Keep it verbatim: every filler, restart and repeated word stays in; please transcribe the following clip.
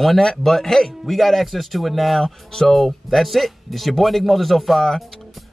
That, but hey, we got access to it now. So that's it. It's your boy Nick Moses oh five.